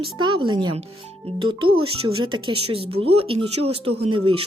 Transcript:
Ставленням до того, що вже таке щось було і нічого з того не вийшло.